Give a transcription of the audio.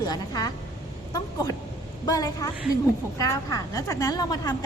เหลือนะคะ ต้องกดเบอร์อะไรคะ 1669 ค่ะ แล้วจากนั้นเรามาทำ